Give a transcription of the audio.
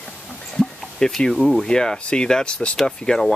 If you, ooh, yeah, see, that's the stuff you gotta